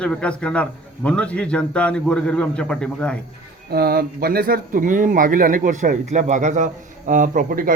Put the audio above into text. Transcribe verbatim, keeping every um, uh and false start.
विकास करणार, म्हणूनच ही जनता आणि गोरगरीब आमच्या पाठीमागे आहे. अ, बन्ने सर, तुम्ही मागील अनेक वर्ष इथल्या भागाचा प्रॉपर्टी कार्ड.